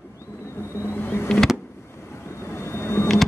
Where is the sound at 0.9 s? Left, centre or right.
Left.